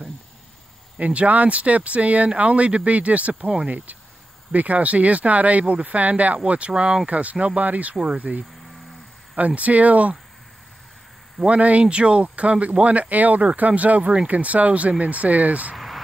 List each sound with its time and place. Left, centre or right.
0.9 s speech: right
3.7 s speech: right
7.1 s speech: right
7.9 s speech: centre
8.2 s speech: right
9.6 s speech: right
11.5 s speech: right
15.7 s vehicle: centre